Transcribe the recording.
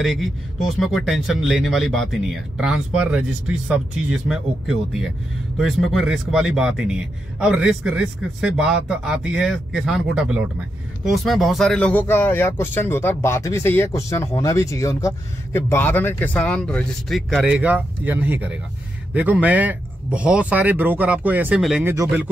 करेगी, तो उसमें कोई टेंशन लेने वाली बात ही नहीं है। ट्रांसफर, रजिस्ट्री सब चीज इसमें ओके होती है, तो इसमें कोई रिस्क वाली बात ही नहीं है। अब रिस्क से बात आती है किसान कोटा प्लॉट में, तो उसमें बहुत सारे लोगों का यार क्वेश्चन भी होता है, बात भी सही है, क्वेश्चन होना भी चाहिए उनका कि बाद में किसान रजिस्ट्री करेगा या नहीं करेगा। देखो, मैं बहुत सारे ब्रोकर आपको ऐसे मिलेंगे जो बिल्कुल।